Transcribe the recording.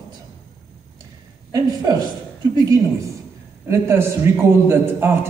And first, to begin with, let us recall that art